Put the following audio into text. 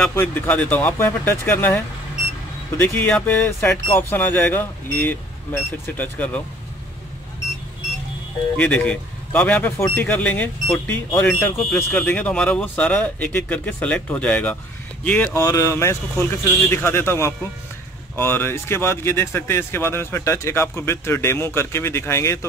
आपको एक दिखा देता हूँ, आपको यहाँ पे टच करना है तो देखिए यहाँ पे सेट का ऑप्शन आ जाएगा। ये मैं फिर से टच कर रहा हूँ, ये देखिए, तो आप यहाँ पे 40 कर लेंगे, 40 और इंटर को प्रेस कर देंगे तो हमारा वो सारा एक एक करके सेलेक्ट हो जाएगा ये। और मैं इसको खोल के फिर भी दिखा देता हूँ आपको। और इसके बाद ये देख सकते हैं, इसके बाद हम इसमें टच एक आपको विथ डेमो करके भी दिखाएंगे। तो।